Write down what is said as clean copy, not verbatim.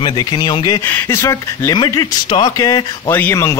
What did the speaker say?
में देखे नहीं होंगे। इस वक्त लिमिटेड स्टॉक है और ये मंगवा।